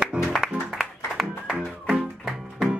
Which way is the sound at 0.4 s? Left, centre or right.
Centre.